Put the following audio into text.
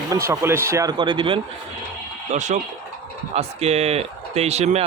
সকলে শেয়ার করে দিবেন। দর্শক, আজকে 23শে মে।